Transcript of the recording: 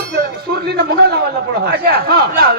सुरलीनं मग लावायला पड. अच्छा. हा. लाव.